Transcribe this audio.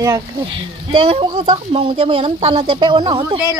Chị không có giấc mong chị bây giờ nắm tan là chị bé ổn nó.